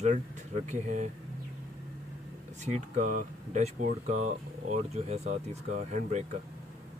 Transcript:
Result रखे हैं seat का, डैशबोर्ड का और जो है साथ ही इसका हैंड ब्रेक का।